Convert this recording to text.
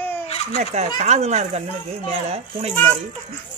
என்ன காதெல்லாம் இருக்கு அண்ணனுக்கு மேலே பூனைக்கு மாதிரி.